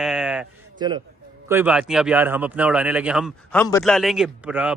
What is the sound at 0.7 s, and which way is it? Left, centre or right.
Speech, centre.